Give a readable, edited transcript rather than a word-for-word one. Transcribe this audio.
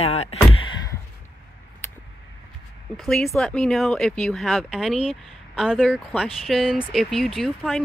Please let me know if you have any other questions. If you do find